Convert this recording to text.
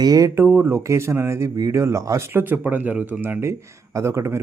Rate, location అనేది video లాస్ట్లో చెప్పడం జరుగుతుందండి. అదొకటి మీరు.